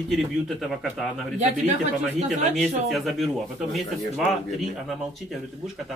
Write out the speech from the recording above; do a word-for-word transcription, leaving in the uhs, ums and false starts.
Родители бьют этого кота. Она говорит: Я тебе заберите, хочу помогите на месяц, сказать, что- я заберу. А потом месяц, Да, конечно, он два, три, бедный. Она молчит. Я говорю: ты будешь кота?